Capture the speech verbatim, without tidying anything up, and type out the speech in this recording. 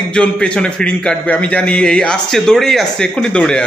একজন পেছনে ফিরিং কাটবে, আমি জানি। এই আসছে, দৌড়েই আসছে, এক্ষুনি দৌড়ে।